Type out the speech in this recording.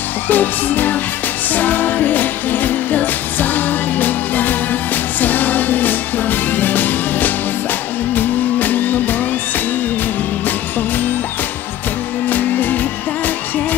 Oops, now, sorry I can't go, sorry I can't, sorry I can't go. Friday noon and my boss, he rang my phone back. He's telling me that I can't.